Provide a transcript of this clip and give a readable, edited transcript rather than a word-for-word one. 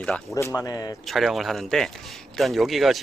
오랜만에 촬영을 하는데 일단 여기가